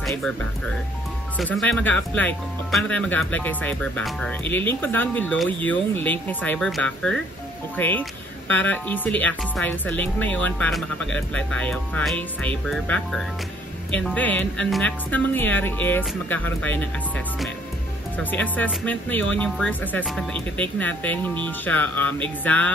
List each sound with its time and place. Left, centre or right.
0.0 s speech: centre
1.4 s speech: centre
18.1 s speech: centre